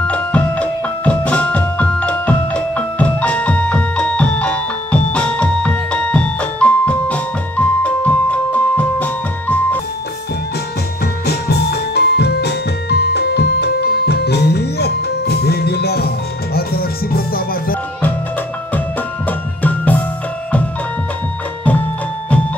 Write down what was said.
Iya, inilah atraksi pertama.